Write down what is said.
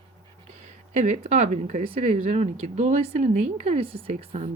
Evet, A1'in karesi R üzeri 12. Dolayısıyla neyin karesi 80?